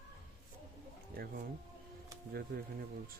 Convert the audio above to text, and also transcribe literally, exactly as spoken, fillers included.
এখন যেহেতু এখানে বলছে।